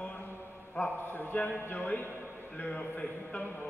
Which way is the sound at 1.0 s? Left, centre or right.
Left.